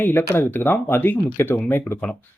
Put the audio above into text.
இலக்கணத்துக்கு தான் அதிக முக்கியத்துவமே கொடுக்கணும்.